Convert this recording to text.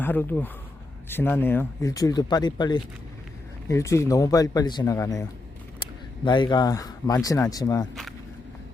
하루도 지나네요. 일주일도 빨리빨리, 일주일이 너무 빨리빨리 지나가네요. 나이가 많진 않지만.